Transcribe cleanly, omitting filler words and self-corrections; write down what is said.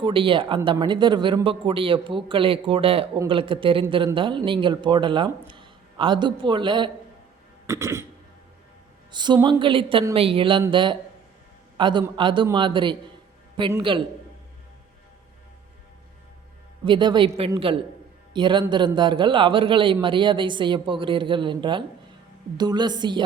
கூடிய அந்த மனிதர் விரும்பக்கூடிய பூக்களை கூட உங்களுக்கு தெரிந்திருந்தால் நீங்கள் போடலாம். அதுபோல் சுமங்கலித்தன்மை இழந்த அது மாதிரி பெண்கள், விதவை பெண்கள் இறந்திருந்தார்கள், அவர்களை மரியாதை செய்ய போகிறீர்கள் என்றால் துளசியா.